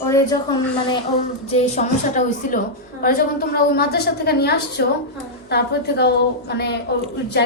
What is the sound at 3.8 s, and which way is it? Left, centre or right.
A woman's voice, left.